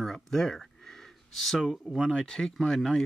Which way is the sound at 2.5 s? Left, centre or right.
Centre.